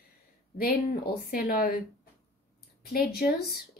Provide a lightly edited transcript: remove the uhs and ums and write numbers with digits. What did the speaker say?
Then Othello pledges.